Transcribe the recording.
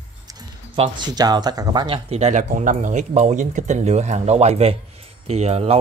Vâng, xin chào tất cả các bác nha. Thì đây là con 5000X bao dính cái tên lửa hàng đó bay về. Thì lâu.